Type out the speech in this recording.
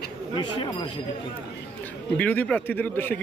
নিশ্চয়ই আমরা সেদিকে। বিরোধী প্রার্থীদের উদ্দেশ্যে।